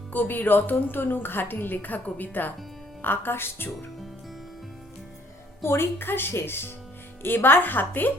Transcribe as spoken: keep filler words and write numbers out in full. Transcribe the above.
কবি রতনতনু ঘাটির লেখা কবিতা আকাশ চোর। পরীক্ষা শেষ, এবার হাতে।